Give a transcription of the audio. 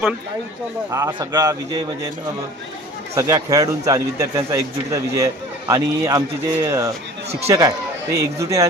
पण हा सगळा विजय म्हणजे सगळ्या खेळाडूंचा आणि विद्यार्थ्यांचा एकजुटीचा विजय आहे आणि आमचे जे शिक्षक आहे ते एकजुटीने.